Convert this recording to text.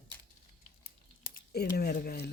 ఎండుమిరకాయలు.